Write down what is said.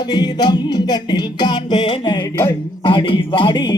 வீதம் கண்ணில் காண்பேனடி அடி வாடி.